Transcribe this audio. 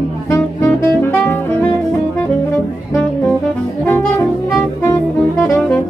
(no speech)